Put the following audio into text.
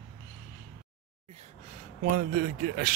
Wanted to get a